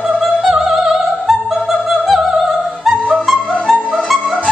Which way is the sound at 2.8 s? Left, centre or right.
Centre.